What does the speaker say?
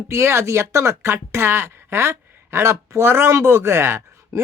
அது எத்தனை கட்டை? அட பொறம்போக்கு.